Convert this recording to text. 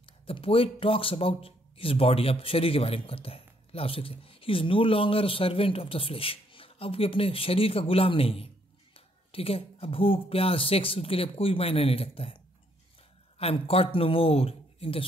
The poet talks about his body, अब शरीर के बारे में करता है। Last six, he is no longer servant of the flesh, अब वो अपने शरीर का गुलाम नहीं है, ठीक है। अब भूख, प्यास, सेक्स उनके लिए अब कोई मायने नहीं रखता है। I am caught no more in the